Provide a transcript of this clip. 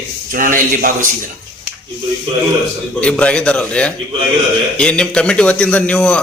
ಚುನಾವಣೆಯಲ್ಲಿ ಭಾಗವಹಿಸಿದ್ದೀರಾ? ಇಬ್ರಾಗಿದ್ದಾರಲ್ರಿ? ಏನ್ ನಿಮ್ ಕಮಿಟಿ ವತಿಯಿಂದ ನೀವು?